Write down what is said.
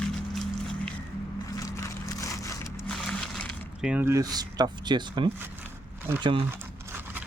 Green leaves stuff చేసుకుని కొంచెం.